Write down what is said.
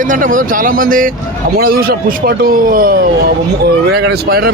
ఏంటంటే మొత్తం చాలా మంది మొన్న చూసిన పుష్ప 2, వినాయకుడి స్పైడర్.